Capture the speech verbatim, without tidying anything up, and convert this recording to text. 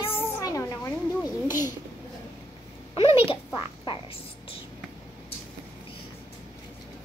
I don't know what I'm doing. I'm gonna make it flat first.